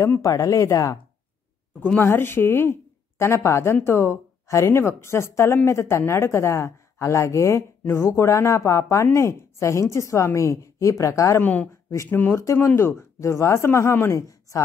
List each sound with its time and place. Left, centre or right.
0.2 s speech: left
2.0 s a woman's voice: left
11.4 s a woman's voice: left